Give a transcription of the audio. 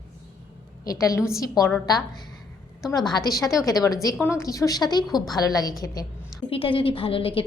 এটা লুচি, পরোটা, তোমরা ভাতের সাথেও খেতে পারো, যে কোনো কিছুর সাথেই খুব ভালো লাগে খেতে। রেসিপিটা যদি ভালো লেগে